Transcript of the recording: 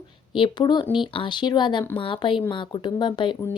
ఎప్పుడూ నీ ఆశీర్వాదం మాపై, మా కుటుంబంపై.